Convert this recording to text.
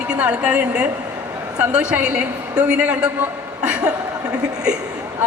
ഇരിക്കുന്ന ആൾക്കാരുണ്ട്. സന്തോഷായില്ലേ ടോവിനെ കണ്ടപ്പോൾ?